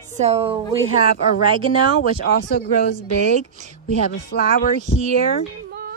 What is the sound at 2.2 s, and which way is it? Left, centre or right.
Speech, left.